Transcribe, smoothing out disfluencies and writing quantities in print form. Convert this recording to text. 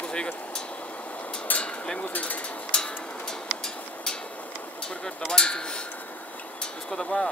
को सही कर, फ्लेम को सही कर, ऊपर कर, दबा नीचे से, इसको दबा।